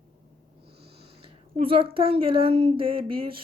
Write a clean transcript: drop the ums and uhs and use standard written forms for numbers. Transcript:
Uzaktan gelen de bir.